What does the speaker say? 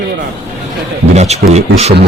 দিনাজপুরে উৎসব।